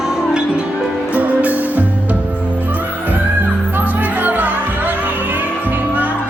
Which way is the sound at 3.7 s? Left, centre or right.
Right.